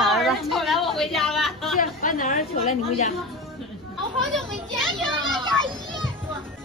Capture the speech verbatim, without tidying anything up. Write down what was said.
儿子，来我回家吧。去，把男儿取来，你回家。我好久没见你了。